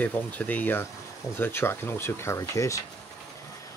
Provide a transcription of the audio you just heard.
Onto the track and also carriages.